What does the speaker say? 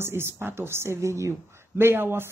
Is part of serving you. May our